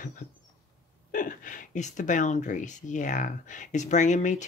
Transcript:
It's the boundaries. Yeah. It's bringing me